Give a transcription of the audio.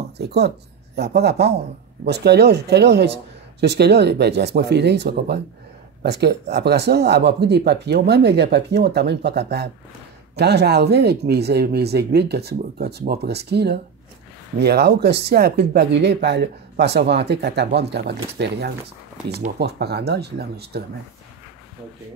Écoute, ça n'a pas rapport. Parce que là, jusque-là, ben, laisse-moi finir, tu vas comprendre. Parce que après ça, elle m'a pris des papillons. Même avec les papillons, on n'était même pas capable. Quand j'arrivais avec mes aiguilles que tu m'as prescrit, là, miracle, que si elle a pris le barillet et elle se vanter qu'elle était bonne, qu'elle avait de l'expérience. Puis dis-moi pas, je paranoïa, j'ai l'enregistrement. OK.